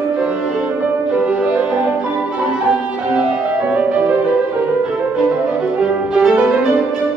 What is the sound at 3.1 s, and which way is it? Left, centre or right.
Music, centre.